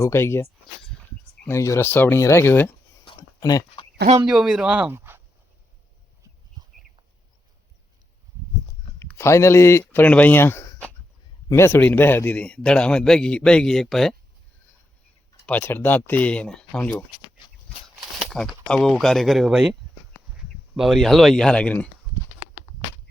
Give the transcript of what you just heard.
સુકાઈ ગયા. અને જો રસ્તો આપણે અહીંયા રાખ્યો છે. અને આમ જુઓ મિત્રો, આમ ફાઇનલી પ્રવીણભાઈ અહીંયા મેસુડીને બેહા દીધી. ધડા અમે બેગી બેગી એક પાસે પાછળ દાંતી ને આમ જો કાંક આવું આવું કાર્ય કર્યો ભાઈ. બાવરી હલવાઈ ગયા હારા કરીને.